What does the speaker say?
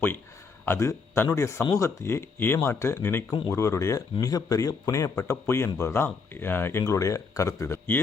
பொய். அது தன்னுடைய சமூகத்தையே ஏமாற்ற நினைக்கும் ஒருவருடைய மிகப்பெரிய புனையப்பட்ட பொய் என்பதுதான் எங்களுடைய கருத்து. இதில்.